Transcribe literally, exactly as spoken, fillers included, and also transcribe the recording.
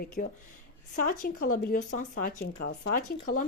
Gerekiyor. Sakin kalabiliyorsan sakin kal. Sakin kalam.